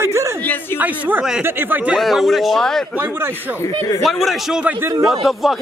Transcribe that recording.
I didn't. Yes, you did. I swear that if I did, why would I show? Wait, what? Why would I show? Why would I show if I didn't know? What the fuck